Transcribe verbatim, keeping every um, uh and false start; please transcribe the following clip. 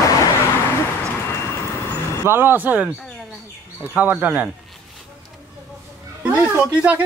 ভালো আছেন? এই খাবারটা নেন।